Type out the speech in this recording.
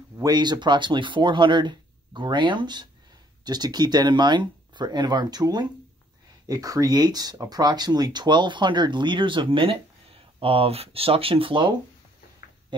Weighs approximately 400 grams, just to keep that in mind for end of arm tooling. It creates approximately 1,200 liters a minute of suction flow.